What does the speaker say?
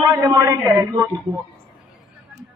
Nĩ morengereri botuko.